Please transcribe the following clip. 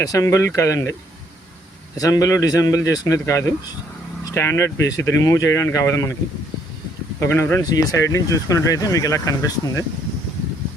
Assemble కాదండి, assemble డిసెంబుల్ చేసుకునేది కాదు, స్టాండర్డ్ పీస్. ఇది రిమూవ్ చేయడానికి అవ్వదు మనకి. ఓకేనా ఫ్రెండ్స్? ఈ సైడ్ నుంచి చూసుకున్నట్లయితే మీకు ఇలా కనిపిస్తుంది.